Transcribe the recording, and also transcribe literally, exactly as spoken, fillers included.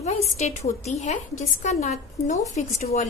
State होती है जिसका ना no fixed volume.